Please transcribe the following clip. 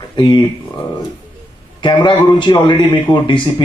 ఈ కెమెరా గురించి ఆల్రెడీ మీకు డీసీపీ.